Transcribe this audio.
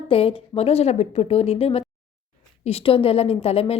ಮತ್ತೆ ಮನೋಜನ ಬಿಟ್ಬಿಟ್ಟು ನಿನ್ನ ಮತ್ತೆ ಇಷ್ಟೊಂದೆಲ್ಲ ನಿನ್ನ ತಲೆ ಮೇಲೆ.